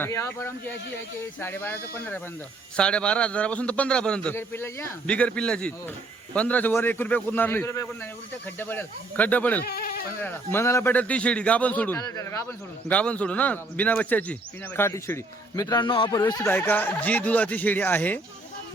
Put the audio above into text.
ही offer आमची अशी आहे की 12.5 ते 15 पर्यंत. 12,500पासून तर 15 पर्यंत. बिगर पिल्लाची हा. बिगर पिल्ल्याची. हो. 15च्या वर 1 रुपया कुदणार नाही. 1 रुपया कोण नाही, उलट खड्डा पडेल. खड्डा पडेल. 15ला. मनाला पडेल ती शेळी गाभण सोडून. चालेल, चालेल, गाभण सोडून. गाभण सोडून ना, बिना बच्च्याची. बिना बच्च्याची. खाटी शेळी. मित्रांनो, ऑफर व्यवस्थित आहे का? जी दुधाची शेळी आहे.